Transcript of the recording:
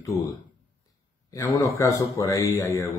En algunos casos por ahí hay algún